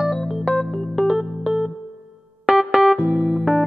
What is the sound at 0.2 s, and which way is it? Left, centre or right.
Keyboard, centre.